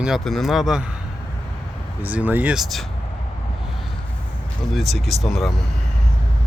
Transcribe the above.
Міняти не треба. Резина є. Ну, дивіться, який стан рами.